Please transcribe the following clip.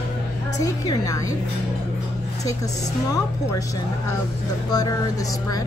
Take your knife, take a small portion of the butter, the spread.